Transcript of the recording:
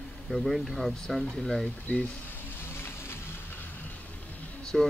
You're going to have something like this. So